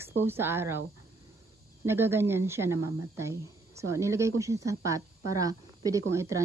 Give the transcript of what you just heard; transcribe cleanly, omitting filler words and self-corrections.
Expose sa araw, nagaganyan siya, namamatay. So, nilagay ko siya sa pot para pwede kong.